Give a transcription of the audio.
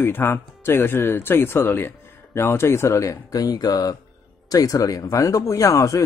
比它这个是这一侧的脸，然后这一侧的脸跟一个这一侧的脸，反正都不一样啊，所以。